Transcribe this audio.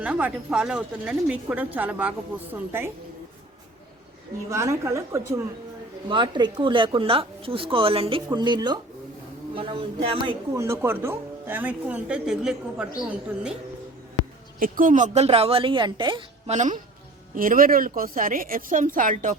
వాటిని ఫాలో అవుతుండండి, మీకు కూడా చాలా బాగా పూస్తుంటాయి. ఈ వానాకాలం కొంచెం వాటర్ ఎక్కువ లేకుండా చూసుకోవాలండి. కుండీల్లో మనం తేమ ఎక్కువ ఉండకూడదు. తేమ ఎక్కువ ఉంటే తెగులు ఎక్కువ పడుతూ ఉంటుంది. ఎక్కువ మొగ్గలు రావాలి అంటే మనం 20 రోజులకు ఒకసారి ఎప్సమ్ సాల్ట్.